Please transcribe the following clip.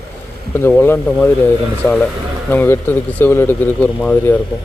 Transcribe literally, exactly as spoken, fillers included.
கொஞ்சம் ஒல்லாண்ட மாதிரி ஆயிரும் அந்த சாலை. நம்ம வெட்டுறதுக்கு செவில் எடுக்கிறதுக்கு ஒரு மாதிரியாக இருக்கும்.